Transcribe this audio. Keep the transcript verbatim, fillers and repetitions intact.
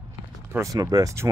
Personal best twenty.